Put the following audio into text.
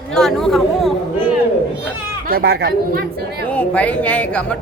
ล่อหนูเข้าฮู จักบาทครับ ฮูไผใหญ่ก็มา